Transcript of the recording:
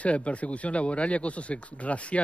De persecución laboral y acoso racial.